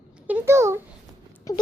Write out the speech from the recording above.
কিন্তু।